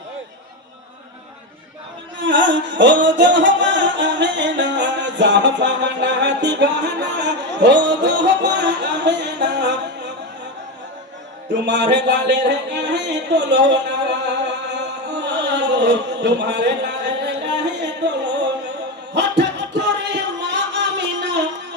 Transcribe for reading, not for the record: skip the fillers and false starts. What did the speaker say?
ও গো মা আমেনা, জামানা দিবানা, ও গো মা আমেনা, তোমার লালের গায়ে তুলনা, তোমার লালের গায়ে তুলনা। হঠাৎ করে মা আমিনা।